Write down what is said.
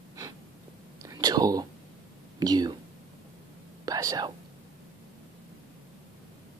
Until you pass out.